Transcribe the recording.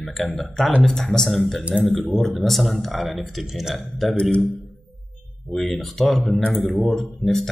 المكان ده. تعال نفتح مثلا برنامج ال Word مثلا، تعال نكتب هنا W ونختار برنامج ال Word، نفتح.